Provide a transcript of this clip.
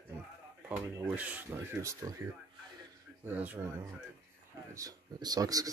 And probably wish that he was still here. But as right now, it sucks.